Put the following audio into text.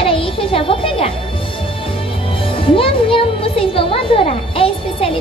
Peraí que eu já vou pegar. Nham, nham, vocês vão adorar. É a especialidade.